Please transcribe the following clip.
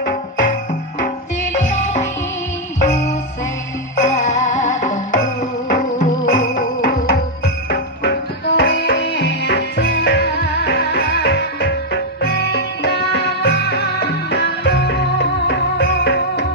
Dina Minggu sing tak tunggu, kowe ngajak nang Tawangmangu.